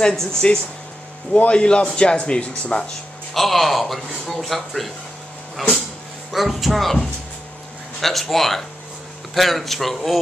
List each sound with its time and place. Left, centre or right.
0.1 s speech: centre
3.3 s speech: centre